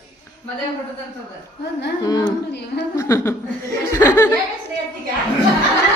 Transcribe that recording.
ಮದುವೆ ಕೊಟ್ಟದಂತದ.